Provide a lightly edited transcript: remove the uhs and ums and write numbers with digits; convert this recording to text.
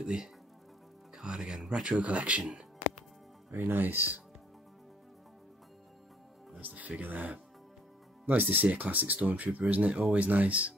The card again, Retro Collection. Very nice. There's the figure there. Nice to see a classic Stormtrooper, isn't it? Always nice.